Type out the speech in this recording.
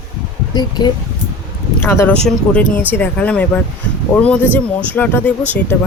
দিকে আদা রসুন করে নিয়েছি, দেখালাম। এবার ওর মধ্যে যে মশলাটা দেবো সেটা।